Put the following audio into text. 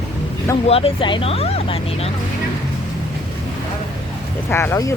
น้องบัวไปใส่เนาะบ้านนี้เนาะ ไปถ่าเราอยู่